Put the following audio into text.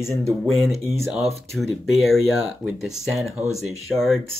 The win. He's off to the Bay Area with the San Jose Sharks.